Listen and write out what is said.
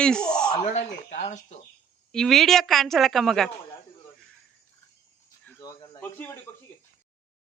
ಅಲ್ಲೋಡಲ್ಲಿ ಕಾಣಿಸ್ತು. ಈ ವಿಡಿಯೋ ಕಾಣಿಸಲ್ಲ ಮಗ. ಇದು ಹೋಗಲ್ಲ. ಪಕ್ಷಿ ಬಿಡಿ, ಪಕ್ಷಿಗೆ.